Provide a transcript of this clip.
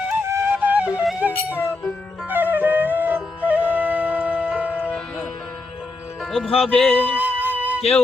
ও ভবে কেউ।